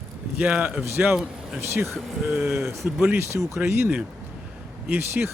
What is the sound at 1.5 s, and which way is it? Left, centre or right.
Speech, right.